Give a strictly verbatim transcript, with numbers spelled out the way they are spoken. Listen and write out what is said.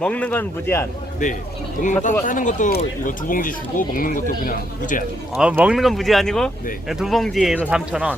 먹는 건 무제한. 네. 먹는 따, 다는 것도 이거 두 봉지 주고 먹는 것도 그냥 무제한. 어, 먹는 건 무제한이고 네. 두 봉지에서 삼천 원.